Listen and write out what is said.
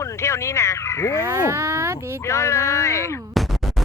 เที่ยวนี้นะ โอ้ ดีใจ เยอะเลย นำ